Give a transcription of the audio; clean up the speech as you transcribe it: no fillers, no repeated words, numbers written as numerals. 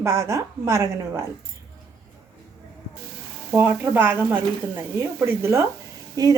బాగా మరగనివ్వాలి. వాటర్ బాగా మరుగుతున్నాయి. ఇప్పుడు ఇందులో ఈ